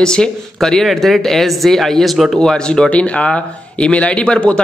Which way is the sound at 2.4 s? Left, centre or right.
Centre.